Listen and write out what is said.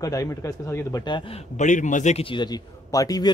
का 2.5 मीटर का इसके साथ ये दुपट्टा है, बड़ी मज़े की चीज़ है जी। Party wear.